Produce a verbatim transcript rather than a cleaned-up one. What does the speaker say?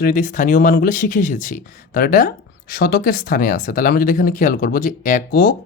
শ্রেণীতে স্থানীয় মানগুলো শিখে এসেছি। তাহলে এটা শতকের স্থানে আছে। তাহলে আমরা যদি এখানে খেয়াল করব যে একক।